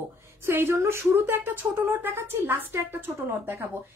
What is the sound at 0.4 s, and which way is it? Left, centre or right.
Speech, right.